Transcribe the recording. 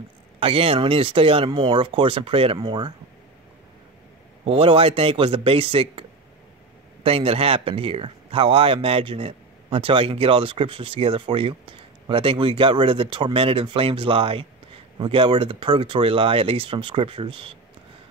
Again, we need to study on it more, of course, and pray on it more. Well, what do I think was the basic thing that happened here? How I imagine it, until I can get all the scriptures together for you. But I think we got rid of the tormented in flames lie. We got rid of the purgatory lie, at least from scriptures.